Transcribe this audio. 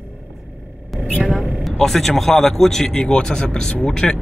Jedan. Ostaćemo hlada kući i Goca se presvuče.